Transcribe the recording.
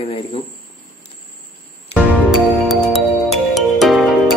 ചെയ്യുന്നതായിരിക്കും.